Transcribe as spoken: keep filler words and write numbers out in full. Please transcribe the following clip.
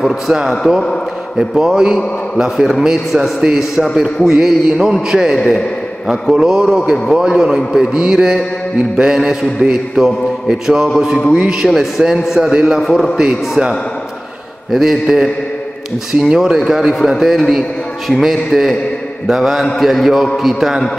Rafforzato, e poi la fermezza stessa per cui egli non cede a coloro che vogliono impedire il bene suddetto, e ciò costituisce l'essenza della fortezza. Vedete, il Signore, cari fratelli, ci mette davanti agli occhi tanti